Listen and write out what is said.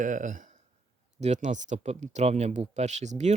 19 травня був перший збір.